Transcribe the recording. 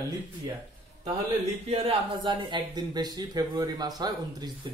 Lip ইয়ার। তাহলে lip ইয়ারে আমরা জানি একদিন বেশি, ফেব্রুয়ারি মাস হয় 29 দিন।